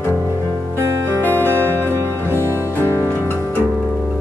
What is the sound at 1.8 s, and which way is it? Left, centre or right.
Music, right.